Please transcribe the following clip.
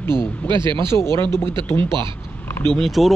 Tu. Bukan saya masuk, orang tu bagi tertumpah. Dia punya corong.